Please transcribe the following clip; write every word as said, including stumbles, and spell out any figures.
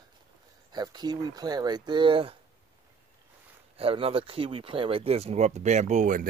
Have kiwi plant right there. Have another kiwi plant right there. It's gonna go up the bamboo and.